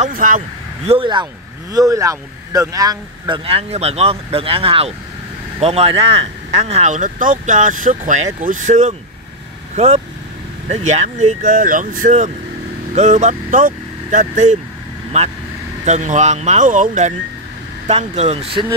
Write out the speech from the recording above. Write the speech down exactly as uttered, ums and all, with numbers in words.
Thống phong, vui lòng, vui lòng đừng ăn, đừng ăn nha bà con, đừng ăn hàu. Còn ngoài ra, ăn hàu nó tốt cho sức khỏe của xương, khớp, nó giảm nguy cơ loãng xương, cơ bắp tốt cho tim, mạch, tuần hoàn máu ổn định, tăng cường sinh.